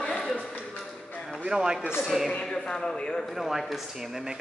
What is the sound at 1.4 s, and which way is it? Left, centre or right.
Speech, centre.